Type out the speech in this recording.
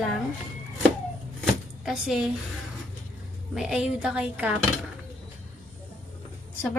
Lang. Kasi may ayuda kay Kap. Sa